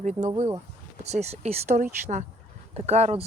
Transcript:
Відновила. Це історична така.